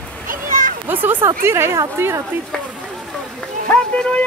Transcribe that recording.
بص بص، هتطير اهي، هتطير هتطير.